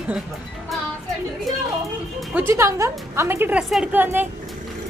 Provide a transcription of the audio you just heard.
കൊച്ചു തങ്കം അമ്മയ്ക്ക് ഡ്രസ്സ് എടുത്തു തന്നെ.